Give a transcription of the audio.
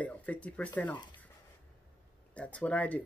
50% off. That's what I do.